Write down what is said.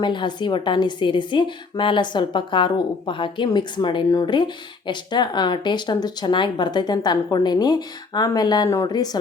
ಆಮೇಲೆ ಹಸಿ ಬಟಾಣಿ ಸೇರಿಸಿ ಮೇಲೆ ಸ್ವಲ್ಪ ಖಾರ ಉಪ್ಪು ಹಾಕಿ ಮಿಕ್ಸ್ ಮಾಡೇನಿ ನೋಡಿರಿ. ಎಷ್ಟು ಟೇಸ್ಟ್ ಅಂತೂ ಚೆನ್ನಾಗಿ ಬರ್ತೈತೆ ಅಂತ ಅಂದ್ಕೊಂಡೇನಿ. ಆಮೇಲೆ ನೋಡಿರಿ.